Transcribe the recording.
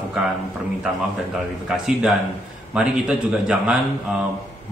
Melakukan permintaan maaf dan klarifikasi, dan mari kita juga jangan